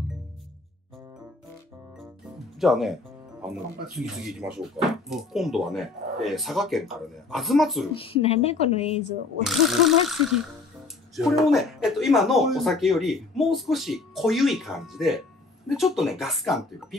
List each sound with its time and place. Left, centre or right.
2.6 s speech: centre
8.0 s a woman's voice: centre
9.4 s speech: centre